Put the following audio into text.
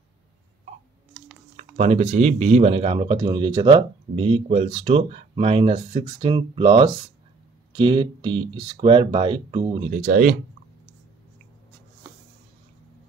भनेपछि भी भनेको हाम्रो कति हुने रहेछ त? V equals to -16 plus KT square by 2 हुने रहेछ है।